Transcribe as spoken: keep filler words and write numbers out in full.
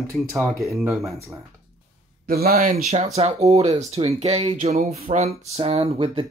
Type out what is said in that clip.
Tempting target in no man's land. The lion shouts out orders to engage on all fronts, and with the